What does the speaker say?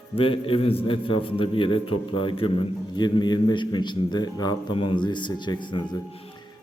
Ve evinizin etrafında bir yere toprağa gömün. 20-25 gün içinde rahatlamanızı hissedeceksinizdir.